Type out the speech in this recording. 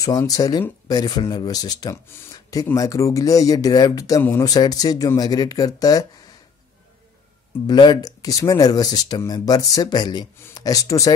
Schwann cell in peripheral nervous system. ठीक, microglia ये derived होता है मोनोसाइट से जो माइग्रेट करता है ब्लड किसमें, नर्वस सिस्टम में, बर्थ से पहले। एस्ट्रोसाइट।